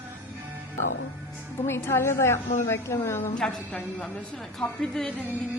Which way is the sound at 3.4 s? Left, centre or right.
Centre.